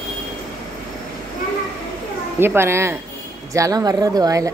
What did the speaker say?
இங்கே பாரு, ஜலம் வர்றது வாயில.